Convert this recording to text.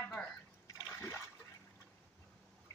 Burn.